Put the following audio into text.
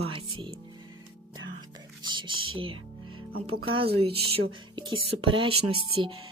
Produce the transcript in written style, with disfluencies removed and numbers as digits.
Так, що ще? Вам показують, що якісь суперечності.